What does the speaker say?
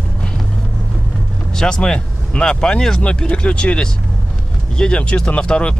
Сейчас мы на пониженную переключились. Едем чисто на вторую.